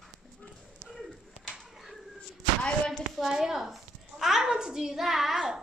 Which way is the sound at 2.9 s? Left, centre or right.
Centre.